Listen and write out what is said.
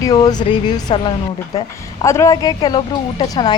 Videos, reviews ಎಲ್ಲ ನೋಡಿದ್ದೆ. ಅದರೊಳಗೆ ಕೆಲವೊಬ್ಬರು ಊಟ ಚೆನ್ನಾಗಿ.